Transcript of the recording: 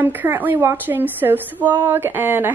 I'm currently watching Soph's vlog and I